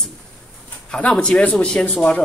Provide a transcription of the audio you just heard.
好，那我们集约数先说到这。